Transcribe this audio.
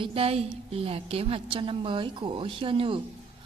Đây là kế hoạch cho năm mới của Hyunwoo.